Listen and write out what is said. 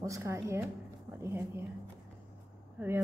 Postcard here. What do you have here? We are